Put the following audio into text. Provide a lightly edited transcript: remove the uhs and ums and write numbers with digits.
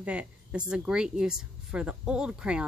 This is a great use for the old crayon.